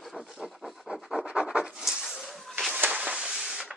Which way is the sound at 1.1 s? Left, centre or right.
Centre.